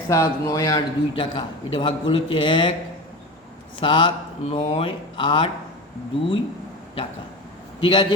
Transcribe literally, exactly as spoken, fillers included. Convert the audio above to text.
সাত নয় আট দুই টাকা। এটা ভাগ করলে হচ্ছে এক সাত নয় আট দুই টাকা, ঠিক আছে।